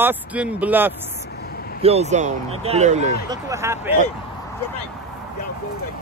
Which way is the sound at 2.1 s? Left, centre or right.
Right.